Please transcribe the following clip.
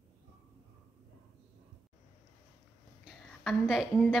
இந்த.